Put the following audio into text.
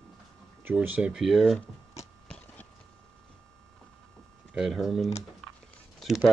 George St. Pierre. Ed Herman. 2 packs.